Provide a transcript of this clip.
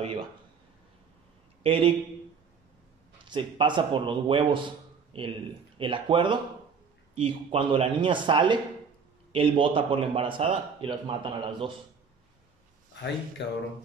Viva. Eric se pasa por los huevos el acuerdo y cuando la niña sale, él vota por la embarazada y las matan a las dos. Ay, cabrón.